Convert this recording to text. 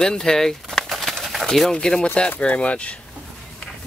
VIN tag. You don't get them with that very much.